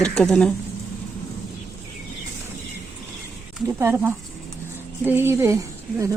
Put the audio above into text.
இருக்குதுன்னு. இங்கே பாருமா, இது.